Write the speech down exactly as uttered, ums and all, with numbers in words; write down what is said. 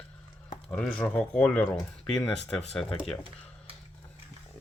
Рижого кольору, пінисте все таке.